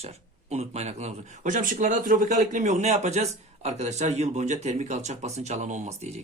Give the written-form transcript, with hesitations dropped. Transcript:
Unutmayın, aklınızda olsun. Hocam şıklarda tropikal iklim yok. Ne yapacağız? Arkadaşlar yıl boyunca termik alçak basınç alanı olmaz diyecek.